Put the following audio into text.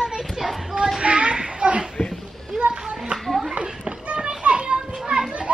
De chocolate. Iba a correr. No me cayó mi.